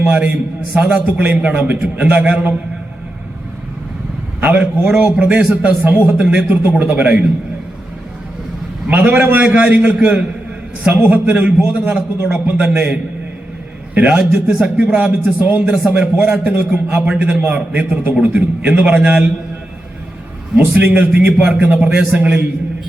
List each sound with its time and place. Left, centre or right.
0.0 s a man's voice: right
4.4 s a man's voice: right
8.9 s a man's voice: right
13.9 s a man's voice: right
14.4 s speech: centre
14.9 s a man's voice: right
20.7 s a man's voice: right